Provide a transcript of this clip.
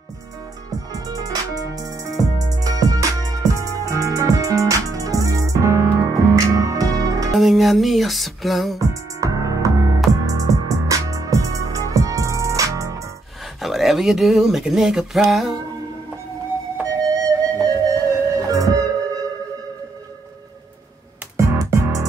Got me so blown. And whatever you do, make a nigga proud.